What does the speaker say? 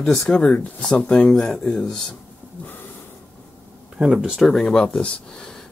I've discovered something that is kind of disturbing about this.